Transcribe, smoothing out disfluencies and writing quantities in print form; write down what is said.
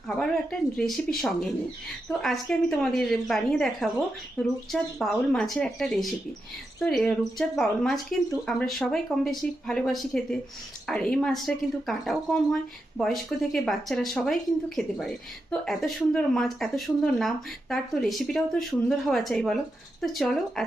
আবারও একটা রেসিপি সঙ্গে নিয়ে। তো আজকে আমি তোমাদের বানিয়ে দেখাবো রূপচাঁদ বাউল মাছের একটা রেসিপি। তো রূপচাঁদ বাউল মাছ কিন্তু আমরা সবাই কম বেশি ভালোবাসি খেতে, আর এই মাছটা কিন্তু কাঁটাও কম হয়, বয়স্ক থেকে বাচ্চারা সবাই কিন্তু খেতে পারে। তো এত সুন্দর মাছ, এত সুন্দর নাম, তার তো রেসিপিটাও তো সুন্দর হওয়া চাই বলো। তো চলো।